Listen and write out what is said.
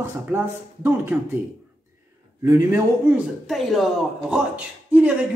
Sa place dans le quintet. Le numéro 11, Taylor Rock, il est régulier.